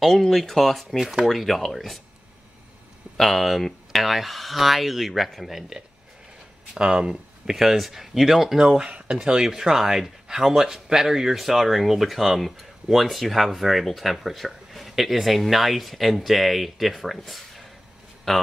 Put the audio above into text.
Only cost me $40. And I highly recommend it. Because you don't know until you've tried how much better your soldering will become once you have a variable temperature. It is a night and day difference.